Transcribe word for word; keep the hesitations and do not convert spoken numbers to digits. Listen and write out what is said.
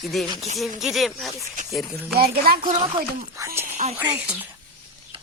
Gideyim gideyim gideyim. Gergin. Gergedan koruma koydum arkadaşlar.